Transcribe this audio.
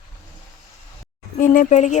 ನಿನ್ನೆ ಬೆಳಿಗ್ಗೆ.